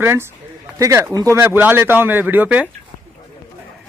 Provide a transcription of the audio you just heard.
Friends, ठीक है, उनको मैं बुला लेता हूँ मेरे वीडियो पे।